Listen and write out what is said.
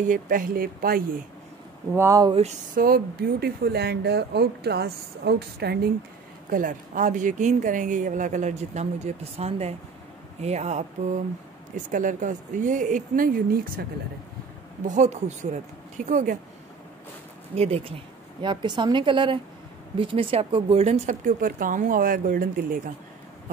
ये पहले पाइए। Wow, it's so beautiful and out class outstanding colour. आप यकीन करेंगे ये वाला कलर जितना मुझे पसंद है, ये आप इस कलर का, ये एक ना यूनिक सा कलर है, बहुत खूबसूरत। ठीक हो गया, ये देख लें, ये आपके सामने कलर है, बीच में से आपको गोल्डन सब के ऊपर काम हुआ हुआ है, गोल्डन तिल्ले का।